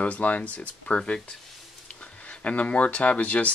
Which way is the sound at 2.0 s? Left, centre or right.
Left.